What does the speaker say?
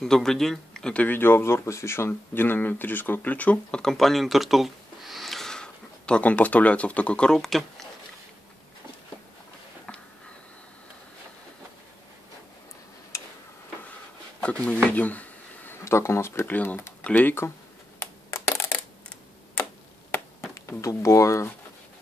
Добрый день, это видеообзор посвящен динамометрическому ключу от компании Intertool. Так он поставляется в такой коробке. Как мы видим, так у нас приклеена клейка Дубая.